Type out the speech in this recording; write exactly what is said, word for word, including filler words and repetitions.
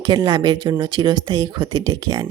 লাভের জন্য চিরস্থায়ী ক্ষতি ডেকে আনে।